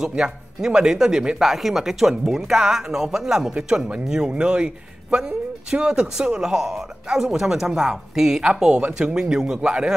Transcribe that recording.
Dụng nha. Nhưng mà đến thời điểm hiện tại, khi mà cái chuẩn 4K á, nó vẫn là một cái chuẩn mà nhiều nơi vẫn chưa thực sự là họ áp dụng 100% vào, thì Apple vẫn chứng minh điều ngược lại, đấy.